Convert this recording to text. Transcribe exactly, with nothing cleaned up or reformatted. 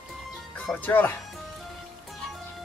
烤焦了。